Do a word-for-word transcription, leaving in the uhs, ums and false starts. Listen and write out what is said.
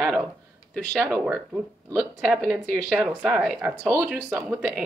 Shadow, through shadow work. Look, tapping into your shadow side. I told you something with the